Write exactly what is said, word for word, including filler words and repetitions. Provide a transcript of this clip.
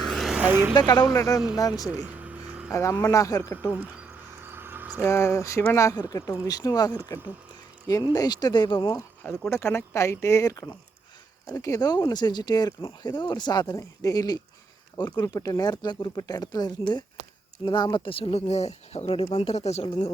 அது எந்த கடவுளிடம் இருந்தாலும் சரி, அது அம்மனாக இருக்கட்டும், சிவனாக இருக்கட்டும், விஷ்ணுவாக இருக்கட்டும், எந்த இஷ்ட தெய்வமோ அது கூட கனெக்ட் ஆகிட்டே இருக்கணும். அதுக்கு ஏதோ ஒன்று செஞ்சுட்டே இருக்கணும். ஏதோ ஒரு சாதனை டெய்லி ஒரு குறிப்பிட்ட நேரத்தில் குறிப்பிட்ட இடத்துல இருந்து அந்த நாமத்தை சொல்லுங்கள், அவருடைய மந்திரத்தை சொல்லுங்கள்.